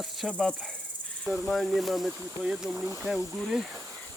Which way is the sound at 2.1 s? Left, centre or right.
Centre.